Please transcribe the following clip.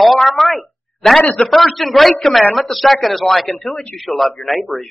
All our might. That is the first and great commandment. The second is like unto it. You shall love your neighbor as